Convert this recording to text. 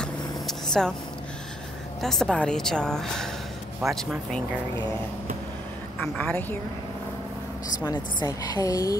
So that's about it, y'all. Watch my finger, yeah. I'm out of here. Just wanted to say hey.